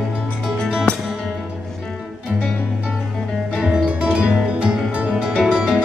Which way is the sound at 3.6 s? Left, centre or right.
Right.